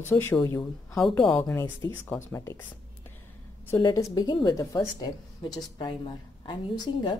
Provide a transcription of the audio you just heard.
Also show you how to organize these cosmetics. So let us begin with the first step, which is primer. I'm using a